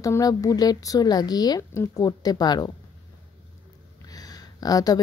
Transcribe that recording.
তোমরা বুলেটসও লাগিয়ে করতে পারো। তবে।